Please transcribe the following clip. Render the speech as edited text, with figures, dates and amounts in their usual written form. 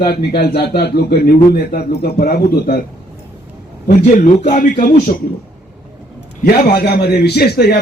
निकाल जातात, लोक निवडून येतात, लोक पराभूत होतात, पण जे लोक आम्ही कमवू शकलो या भागामध्ये, विशेषतः या.